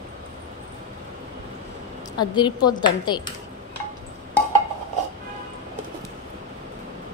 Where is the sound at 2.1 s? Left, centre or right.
Centre.